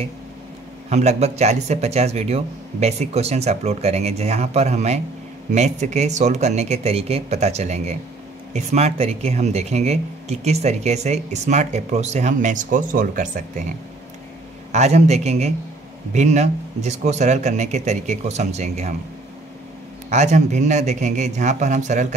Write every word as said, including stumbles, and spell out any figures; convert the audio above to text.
हम लगभग चालीस से पचास video basic questions upload करेंगे, जहां पर हमें मैथ्स के सॉल्व करने के तरीके पता चलेंगे। स्मार्ट तरीके हम देखेंगे कि किस तरीके से स्मार्ट अप्रोच से हम मैथ्स को सॉल्व कर सकते हैं। आज हम देखेंगे भिन्न, जिसको सरल करने के तरीके को समझेंगे हम। आज हम भिन्न देखेंगे जहां पर हम सरल।